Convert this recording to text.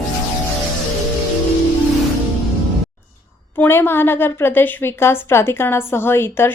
पुणे महानगर प्रदेश विकास प्राधिकरणासह इतर.